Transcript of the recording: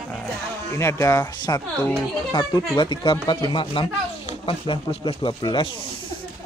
Nah, ini ada 1, 1, 2, 3, 4, 5, 6, 8, 9, 10, 11, 12.